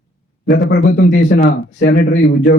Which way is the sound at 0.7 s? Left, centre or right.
Left.